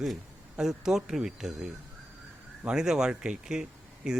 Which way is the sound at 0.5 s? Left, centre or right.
Centre.